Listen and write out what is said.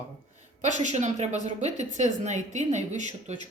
Перше, що нам треба зробити, це знайти найвищу точку.